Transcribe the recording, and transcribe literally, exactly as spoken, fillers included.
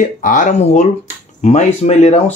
Arm hole मैं इसमें ले रहा हूँ।